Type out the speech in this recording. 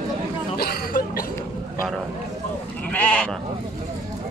Баран. Mana.